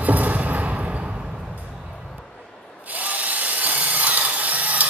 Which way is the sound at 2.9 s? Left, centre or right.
Right.